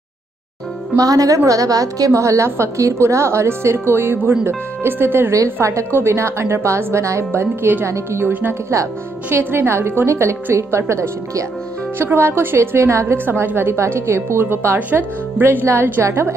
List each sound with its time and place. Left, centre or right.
0.9 s a woman's voice: right
5.3 s a woman's voice: right
8.3 s a woman's voice: right